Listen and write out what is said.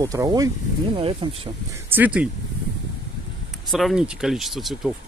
Травой, и на этом все. Цветы. Сравните количество цветов.